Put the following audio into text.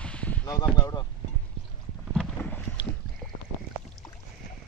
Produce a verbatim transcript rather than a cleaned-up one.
যাও যাও, উঠো।